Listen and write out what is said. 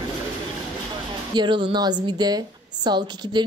Yaralı Nazmi D. Sağlık ekipleri.